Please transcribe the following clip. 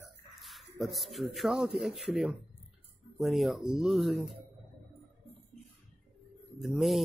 But spirituality actually, when you're losing the main